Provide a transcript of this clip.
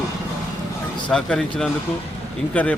సహకరించినందుకు ఇంకా రేపు.